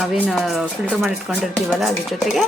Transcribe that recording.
ನಾವೇನು ಫಿಲ್ಟರ್ ಮಾಡಿ ಇಟ್ಕೊಂಡಿರ್ತೀವಲ್ಲ, ಅದ್ರ ಜೊತೆಗೆ.